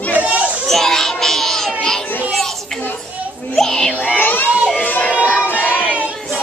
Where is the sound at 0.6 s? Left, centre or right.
Centre.